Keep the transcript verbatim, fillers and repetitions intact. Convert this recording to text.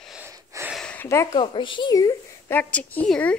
Back over here, back to here.